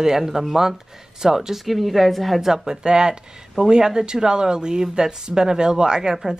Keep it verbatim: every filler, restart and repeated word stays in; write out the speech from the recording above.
The end of the month. So just giving you guys a heads up with that. But we have the two dollar Aleve that's been available. I gotta print